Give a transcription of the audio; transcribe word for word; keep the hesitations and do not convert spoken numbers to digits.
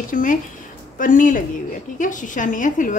बीच में पन्नी लगी हुई है, ठीक है, शीशा नहीं है, सिल्वर।